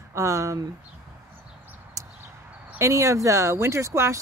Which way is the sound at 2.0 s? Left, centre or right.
Right.